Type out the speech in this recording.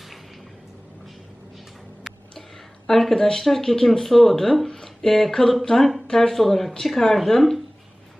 Arkadaşlar, kekim soğudu. Kalıptan ters olarak çıkardım.